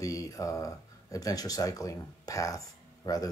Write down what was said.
The adventure cycling path rather.